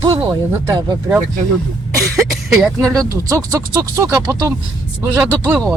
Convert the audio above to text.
Пливає до тебе прям. Як на льоду. Як на льоду. Цок, цок, цок, цок, а потім вже допливає.